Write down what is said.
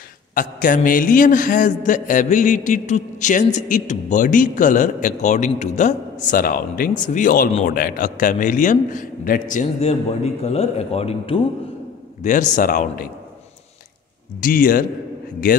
A chameleon has the ability to change its body color according to the surroundings. We all know that a chameleon that change their body color according to their surrounding. Deer,